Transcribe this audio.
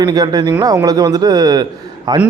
அப்படின்னு கேட்டிங்கன்னா உங்களுக்கு வந்துட்டு 5.